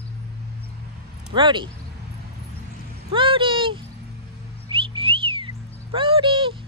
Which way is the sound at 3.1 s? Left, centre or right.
Centre.